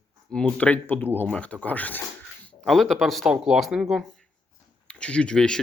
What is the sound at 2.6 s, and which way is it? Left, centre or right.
Speech, centre.